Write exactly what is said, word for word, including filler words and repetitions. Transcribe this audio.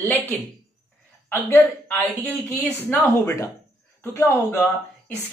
लेकिन अगर ideal case ना हो बेटा तो क्या होगा, इसके।